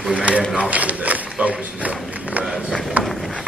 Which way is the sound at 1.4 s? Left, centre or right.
Right.